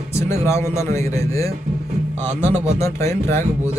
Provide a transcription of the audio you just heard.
சின்ன கிராமம் தான் நினைக்கிறேன் இது. அந்தாண்ட பார்த்தா ட்ரெயின் ட்ராக்கு போகுது.